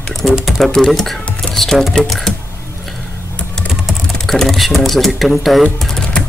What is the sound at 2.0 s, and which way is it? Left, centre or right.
Speech, centre.